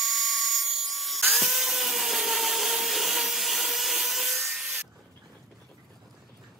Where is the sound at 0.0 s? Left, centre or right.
Centre.